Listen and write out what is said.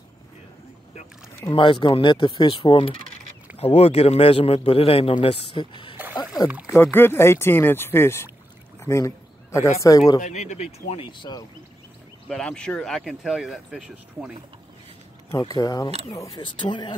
Somebody's gonna net the fish for me. I will get a measurement, but it ain't no necessary. A good 18-inch fish. I mean, like I say, they need to be 20, so. But I'm sure I can tell you that fish is 20. Okay, I don't know if it's 20.